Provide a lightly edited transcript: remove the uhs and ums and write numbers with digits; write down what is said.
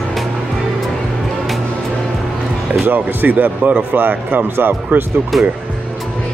As y'all can see, that butterfly comes out crystal clear.